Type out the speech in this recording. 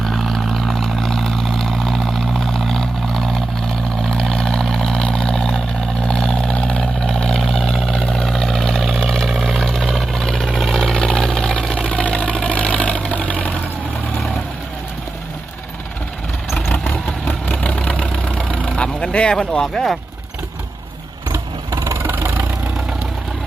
ทำกันแท้เพิ่นออกเด้อ